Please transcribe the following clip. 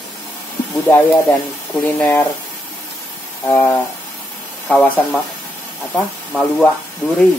Budaya dan kuliner kawasan Malua Duri.